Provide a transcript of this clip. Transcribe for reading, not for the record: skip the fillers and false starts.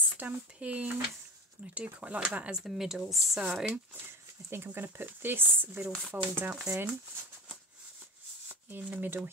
Stamping, and I do quite like that as the middle, so I think I'm going to put this little fold out then in the middle.